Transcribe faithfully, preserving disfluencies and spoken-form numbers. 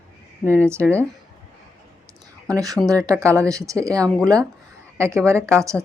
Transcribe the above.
নেড়ে চেড়ে অনেক সুন্দর একটা কালার এসেছে। এই আমগুলা একেবারে কাঁচা।